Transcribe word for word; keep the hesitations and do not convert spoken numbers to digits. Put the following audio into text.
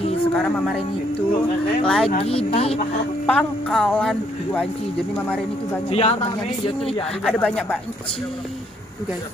Sekarang Mama Reni itu lagi di Pangkalan Banci. Jadi Mama Reni itu banyak teman-temannya di sini. Ada banyak banci. Tuh guys.